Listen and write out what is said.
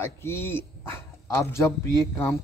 कि आप जब ये काम।